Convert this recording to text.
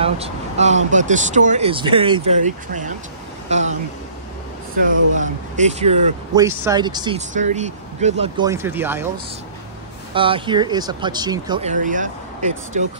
Out, but the store is very, very cramped. So if your waist size exceeds 30, good luck going through the aisles. Here is a pachinko area. It's still